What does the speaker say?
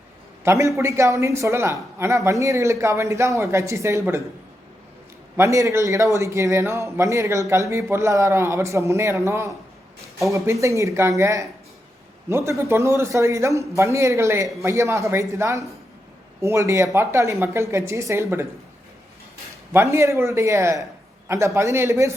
தமிழ் குடிக்காவண்டின்னு சொல்லலாம், ஆனால் வன்னியர்களுக்காக வேண்டி தான் உங்கள் கட்சி செயல்படுது. வன்னியர்கள் இடஒதுக்கீடு வேணும், வன்னியர்கள் கல்வி பொருளாதாரம் அவற்றில் முன்னேறணும், அவங்க பின்தங்கி இருக்காங்க. 100க்கு 90% வன்னியர்களை மையமாக வைத்து தான் உங்களுடைய பாட்டாளி மக்கள் கட்சி செயல்படுது. வன்னியர்களுடைய அந்த 17 பேர்.